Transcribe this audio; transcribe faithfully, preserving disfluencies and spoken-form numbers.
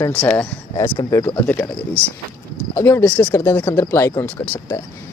है as compare to other categories। अभी हम डिस्कस करते हैं इसके अंदर अप्लाई कौन कर सकता है।